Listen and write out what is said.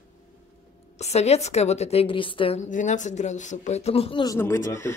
Советская вот эта игристая, 12 градусов, поэтому нужно быть.